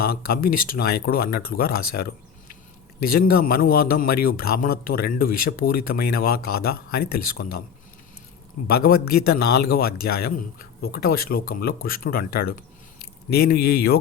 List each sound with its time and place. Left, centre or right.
0.0 s a man's voice: left
8.6 s a man's voice: left